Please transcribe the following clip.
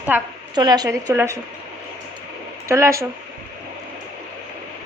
থাক, চলে আসো এদিক, চলে আসো, চলে আসো।